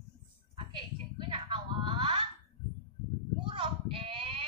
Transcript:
Okey, cikgu nak awak huruf N.